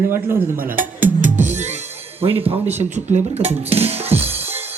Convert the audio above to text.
वाटलं होतं तुम्हाला. वहिनी, फाउंडेशन चुकलंय बरं का तुमचं.